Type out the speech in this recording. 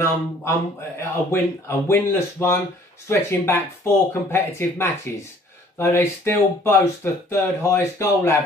A winless run stretching back 4 competitive matches, though they still boast the third highest goal